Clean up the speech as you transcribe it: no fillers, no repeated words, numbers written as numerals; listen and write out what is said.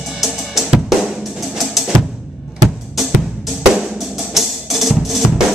(no speech)